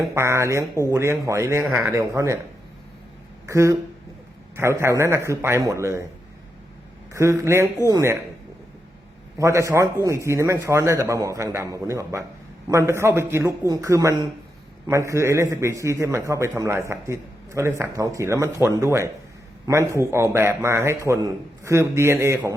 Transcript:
ปลาเลี้ยงปูเลี้ยงหอยเลี้ยงหาอะไรของเขาเนี่ย คือ แถวแถวนั้นนะคือไปหมดเลย คือเลี้ยงกุ้งเนี่ย พอจะช้อนกุ้งอีกทีนี่แม่งช้อนได้แต่ปลาหมอคางดำอะคุณนึกออกปะมันไปเข้าไปกินลูกกุ้ง คือมันคือ alien species ที่มันเข้าไปทำลายสัตว์ที่เขาเรียกสัตว์ท้องถิ่นแล้วมันทนด้วย มันถูกออกแบบมาให้ทนคือ DNA ของ